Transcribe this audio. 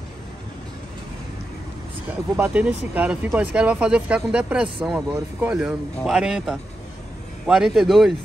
Eu vou bater nesse cara. Esse cara vai fazer eu ficar com depressão agora. Eu fico olhando. 40. 42.